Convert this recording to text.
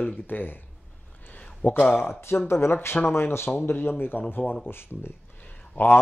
కలిగితే ఒక అత్యంత విలక్షణమైన సౌందర్యం మీకు అనుభవానికి వస్తుంది. ఆ